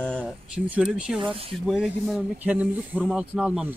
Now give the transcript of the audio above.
Şimdi şöyle bir şey var. Biz bu eve girmeden önce kendimizi koruma altına almamız